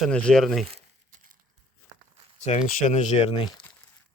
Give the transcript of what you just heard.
Ще не жирний. Це він ще не жирний.